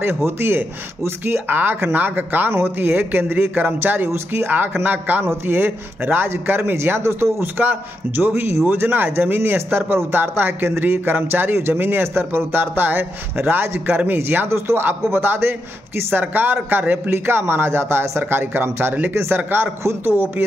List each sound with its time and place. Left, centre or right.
0.2 s speech: right
5.2 s speech: right
8.2 s speech: centre
8.6 s a man's voice: right
17.3 s speech: right